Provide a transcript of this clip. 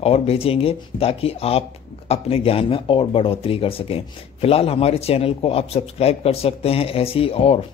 और भेजेंगे ताकि आप अपने ज्ञान में और बढ़ोतरी कर सकें। फिलहाल हमारे चैनल को आप सब्सक्राइब कर सकते हैं ऐसी और।